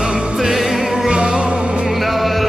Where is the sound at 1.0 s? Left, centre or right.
Centre.